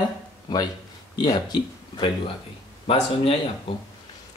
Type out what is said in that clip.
है? वाई। ये आपकी वैल्यू आ गई। बात समझ में आई आपको?